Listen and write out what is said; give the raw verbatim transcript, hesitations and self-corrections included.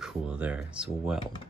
Cool there as well.